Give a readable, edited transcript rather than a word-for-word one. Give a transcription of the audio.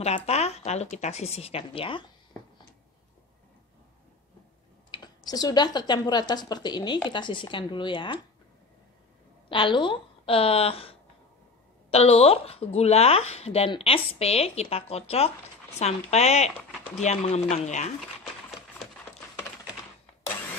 Merata, lalu kita sisihkan ya. Sesudah tercampur rata seperti ini, kita sisihkan dulu ya. Lalu telur, gula, dan SP kita kocok sampai dia mengembang ya.